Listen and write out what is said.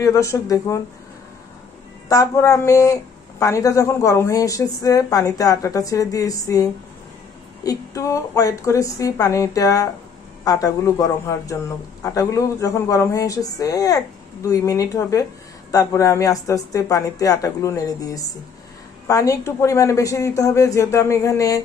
প্রিয় দর্শক দেখুন, তারপর আমি পানিটা যখন গরম হয়ে এসেছে পানিতে আটাটা ছেড়ে দিয়েছি। একটু ওয়েট করেছি পানিটা আটাগুলো গরম হওয়ার জন্য। আটাগুলো যখন গরম হয়ে এসেছে 1-2 মিনিট হবে, তারপরে আমি আস্তে আস্তে পানিতে আটাগুলো নেড়ে দিয়েছি। পানি একটু পরিমাণে বেশি দিতে হবে, যেহেতু আমি এখানে